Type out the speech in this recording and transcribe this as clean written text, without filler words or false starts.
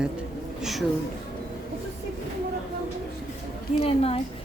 Evet. Şu. Yine Nike.